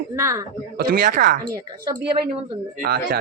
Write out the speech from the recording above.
না। ও, তুমি একা? আমি একা, সব বিয়ে বাড়ি নিমন্ত্রণ। আচ্ছা।